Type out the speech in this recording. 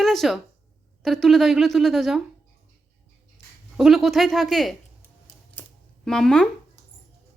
ফেলেছো? তাহলে তুলে দাও, এগুলো তুলে দাও, যাও। ওগুলো কোথায় থাকে মাম্মা?